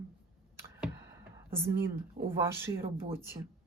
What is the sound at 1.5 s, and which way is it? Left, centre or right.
Speech, centre.